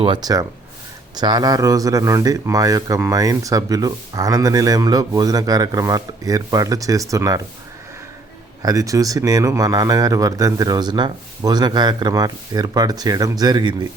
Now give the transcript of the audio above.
వచ్చాము. చాలా రోజుల నుండి మా యొక్క మైన్ సభ్యులు ఆనంద నిలయంలో భోజన కార్యక్రమాలు ఏర్పాట్లు చేస్తున్నారు. అది చూసి నేను మా నాన్నగారి వర్ధంతి రోజున భోజన కార్యక్రమాలు ఏర్పాటు చేయడం జరిగింది.